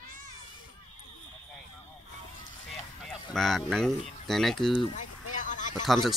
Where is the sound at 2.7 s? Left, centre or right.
Centre.